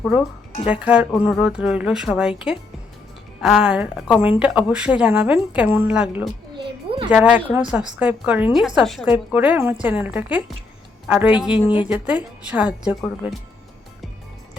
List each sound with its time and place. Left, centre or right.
0.6 s a woman's voice: centre
3.4 s a woman's voice: centre
6.6 s a sound: right
7.1 s a woman's voice: centre
11.6 s a woman's voice: left
11.9 s a woman's voice: centre